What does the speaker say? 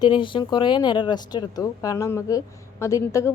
ഇതിന് ശേഷം കുറേ നേരം റെസ്റ്റ് എടുത്തു. കാരണം നമുക്ക് മദീനത്തേക്ക്.